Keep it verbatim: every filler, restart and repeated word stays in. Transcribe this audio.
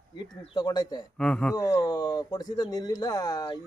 ಇಟ್ಟು ತಗೊಂಡೈತೆ. ಹಾಂ ಹಾಂ. ಇದು ಕೊಡಿಸಿದ ನಿಲ್ಲಿಲ್ಲ.